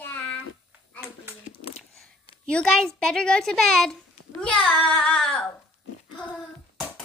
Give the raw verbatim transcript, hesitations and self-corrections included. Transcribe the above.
Yeah, I do. You guys better go to bed. No!